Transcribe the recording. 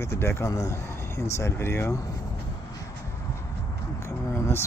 At the deck on the inside video. Come around this